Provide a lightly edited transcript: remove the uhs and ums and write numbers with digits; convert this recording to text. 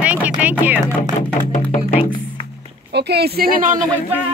Thank you, thank you. Thanks. Okay, singing on the way back.